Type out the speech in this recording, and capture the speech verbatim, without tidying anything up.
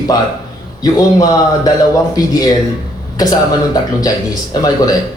Yung ah, dalawang P D L kasama ng tatlong Chinese. Am I correct?